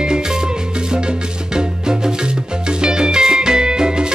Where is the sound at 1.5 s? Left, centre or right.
Right.